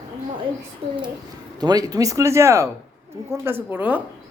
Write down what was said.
স্কুলে। তুমি স্কুলে যাও? তুমি কোন ক্লাসে পড়ো?